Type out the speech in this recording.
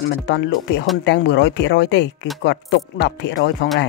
មិនទាន់លក់ភាគហ៊ុនទាំង100%ទេគឺគាត់ទុក10%ផងដែរ។